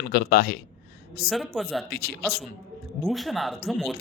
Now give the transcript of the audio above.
करत आहे. सर्प जातीची असून भूषणार्थ.